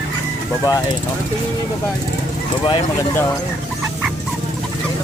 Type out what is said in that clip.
Babae, no? Tingin niyo yung babae. Babae maganda, oh.